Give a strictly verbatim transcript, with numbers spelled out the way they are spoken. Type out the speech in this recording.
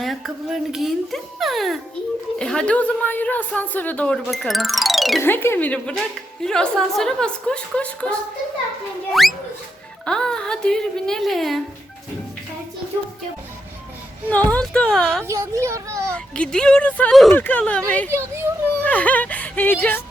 Ayakkabılarını giyindin mi? E hadi o zaman yürü asansöre doğru bakalım. Bırak Emir'i bırak. Yürü asansöre bas, koş koş koş. Bastım zaten gelmiş. Aa hadi yürü binelim. Her şey çok çabuk. Ne oldu? Yanıyorum. Gidiyoruz hadi bakalım. Yanıyorum. Heyecan.